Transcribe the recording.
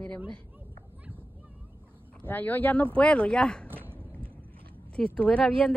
Miren, ve. Ya yo ya no puedo, ya. Si estuviera bien.